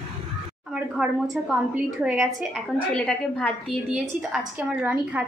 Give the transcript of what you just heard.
আমার ঘর মোছা কমপ্লিট হয়ে গেছে, এখন ছেলেটাকে ভাত দিয়ে দিয়েছি। তো আজকে আমার রনি খাচ্ছে।